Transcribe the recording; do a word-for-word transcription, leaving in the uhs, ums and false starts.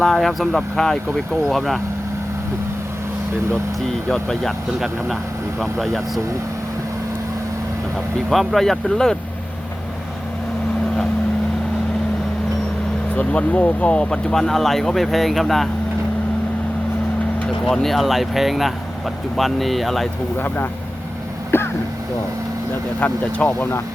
ลายครับสำหรับค่ายโกเบโก้ครับนะ เป็นรถที่ยอดประหยัดเหมือนกันครับนะ มีความประหยัดสูง นะครับ มีความประหยัดเป็นเลิศ นะครับ ส่วนวันโวก็ปัจจุบันอะไหล่ก็ไม่แพงครับนะ แต่ก่อนนี้อะไหล่แพงนะ ปัจจุบันนี้อะไหล่ถูกแล้วครับนะ ก็แล้วแต่ท่านจะชอบครับนะ